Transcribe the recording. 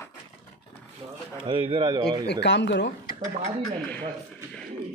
अरे इधर आ जाओ। एक काम करो, तो बाहर ही रहने दो बस।